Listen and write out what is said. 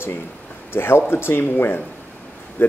Team to help the team win. That